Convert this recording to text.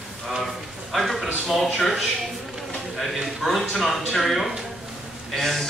I grew up in a small church in Burlington, Ontario, and